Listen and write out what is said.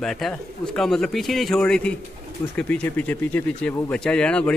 बैठा है, उसका मतलब पीछे नहीं छोड़ रही थी, उसके पीछे पीछे पीछे पीछे वो बच्चा जो है ना बड़ी।